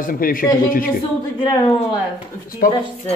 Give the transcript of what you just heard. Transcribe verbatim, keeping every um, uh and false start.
Sem chodí všechny kočičky. Takže kde jsou ty granule? V té tašce.